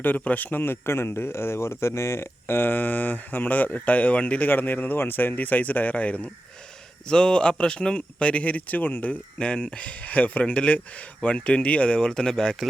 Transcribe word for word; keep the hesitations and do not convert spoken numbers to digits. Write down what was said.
ഒരു പ്രശ്നം നിൽക്കുന്നുണ്ട്. അതേപോലെ തന്നെ നമ്മുടെ വണ്ടിയിൽ കടന്നിരുന്നത് one seventy size ടയറായിരുന്നു. So ആ പ്രശ്നം പരിഹരിച്ചുകൊണ്ട് ഞാൻ ഫ്രണ്ടിൽ വൺ ട്വൻറ്റി, അതേപോലെ തന്നെ ബാക്കിൽ.